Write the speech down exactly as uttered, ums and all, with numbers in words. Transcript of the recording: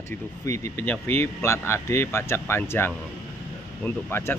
Itu V, tipenya V, plat A D, pajak panjang. Untuk pajak.